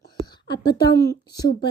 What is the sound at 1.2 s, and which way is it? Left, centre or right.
Speech, centre.